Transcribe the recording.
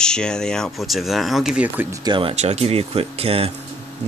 Share the output of that. I'll give you a quick go actually. I'll give you a quick.